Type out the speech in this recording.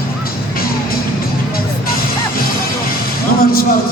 Numer 4.